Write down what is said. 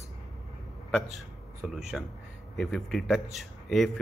Touch solution, A50 Touch, A.